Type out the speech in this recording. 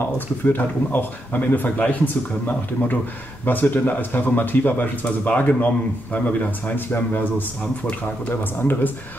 Ausgeführt hat, um auch am Ende vergleichen zu können, nach dem Motto, was wird denn da als performativer beispielsweise wahrgenommen, bleiben wir wieder Science Slam versus Abendvortrag oder was anderes.